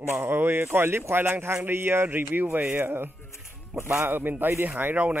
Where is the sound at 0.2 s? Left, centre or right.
Right.